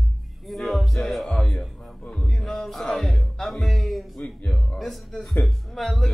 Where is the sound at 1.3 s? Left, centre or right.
Centre.